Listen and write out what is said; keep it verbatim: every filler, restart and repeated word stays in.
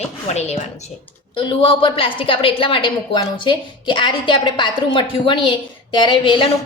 વણી લેવાનું છે. તો લુવા ઉપર પ્લાસ્ટિક આપણે એટલા માટે મૂકવાનું છે કે આ રીતે આપણે પાતળું મઠિયું વણીએ ત્યારે વેલણ.